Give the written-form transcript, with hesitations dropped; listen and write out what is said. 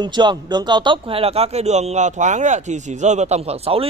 Đường trường, đường cao tốc hay là các cái đường thoáng đấy thì chỉ rơi vào tầm khoảng 6 lít.